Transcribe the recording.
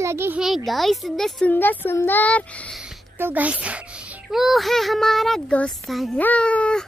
लगे हैं गाइस, इतने सुंदर सुंदर। तो गाइस वो है हमारा गौशाला।